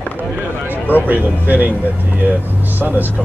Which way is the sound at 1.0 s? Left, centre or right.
Right.